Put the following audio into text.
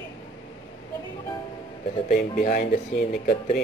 Kasi ito yung behind the scene ni Kathryn.